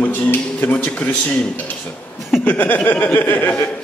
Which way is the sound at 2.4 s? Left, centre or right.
Left.